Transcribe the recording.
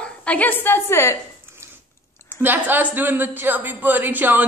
I guess that's it. That's us doing the Chubby Bunny Challenge.